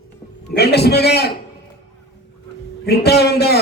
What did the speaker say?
ಗಂಡಸ ಮಗ ಇಂಥ ಒಂದು.